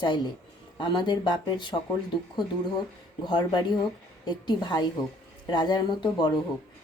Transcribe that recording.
চাইলে। আমাদের বাপের সকল দুঃখ দূর হোক, ঘর বাড়ি হোক, একটি ভাই হোক, রাজার মতো বড় হোক।